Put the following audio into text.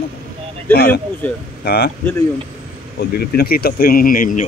De Leon po, sir. Ha? De Leon. O, di pinakita pa yung name nyo.